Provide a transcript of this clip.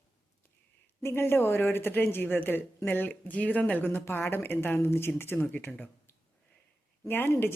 നിങ്ങളുടെ ഓരോരുത്തരുടെയും ജീവിതത്തിൽ ജീവിതം നൽകുന്ന പാഠം എന്താണെന്നൊന്ന് ചിന്തിച്ചു നോക്കിയിട്ടുണ്ടോ? ഞാൻ എന്റെ